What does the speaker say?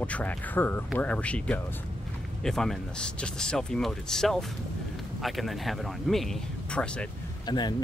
Track her wherever she goes. If I'm in this just the selfie mode itself, I can then have it on me, press it, and then